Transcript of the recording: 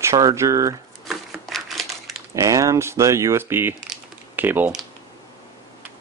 Charger and the USB cable.